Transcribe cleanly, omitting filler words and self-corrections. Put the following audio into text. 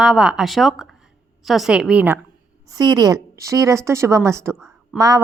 ಮಾವ ಅಶೋಕ್, ಸೊಸೆ ವೀಣಾ. ಸೀರಿಯಲ್ ಶ್ರೀರಸ್ತು ಶುಭಮಸ್ತು. ಮಾವ.